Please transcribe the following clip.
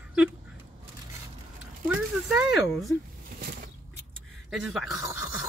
Where's the tails? It's just like.